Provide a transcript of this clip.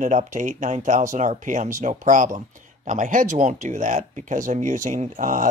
It up to 8,000-9,000 RPMs, no problem. Now my heads won't do that because I'm using